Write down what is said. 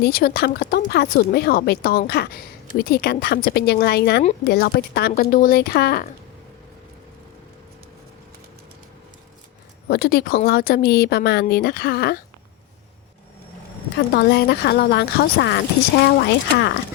นี้ชวนทำข้าวต้มผัดสูตรไม่ห่อใบตองค่ะ วิธีการทำจะเป็นอย่างไรนั้น เดี๋ยวเราไปติดตามกันดูเลยค่ะ วัตถุดิบของเราจะมีประมาณนี้นะคะ ขั้นตอนแรกนะคะ เราล้างข้าวสารที่แช่ไว้ค่ะ